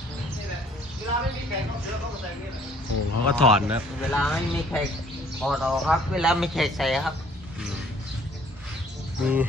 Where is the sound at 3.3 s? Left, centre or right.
Centre.